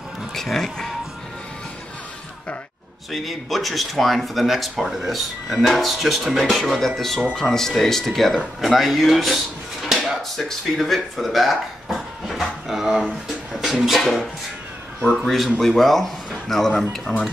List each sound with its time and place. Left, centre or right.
0.3 s speech: centre
3.1 s speech: centre